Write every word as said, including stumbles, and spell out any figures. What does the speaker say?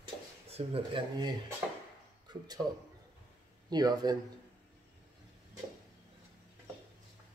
So we've got our new cooktop, new oven.